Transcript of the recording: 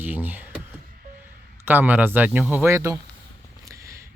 Камера заднього виду.